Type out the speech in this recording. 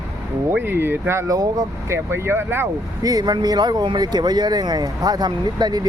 โอ้ยถ้ารู้ก็เก็บไปเยอะแล้ว พี่มันมี100 กว่าองค์มันจะเก็บไว้เยอะได้ไง พระทำนิดได้นิดเดียว